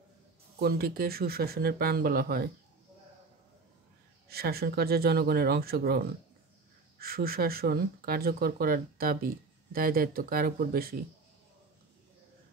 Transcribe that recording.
কোনটিকে সুশাসনের প্রাণ বলা হয়? শাসনকার্যে জনগণের অংশগ্রহণ। সুশাসন কার্যকর করার দায় দায়িত্ব কার উপর বেশি?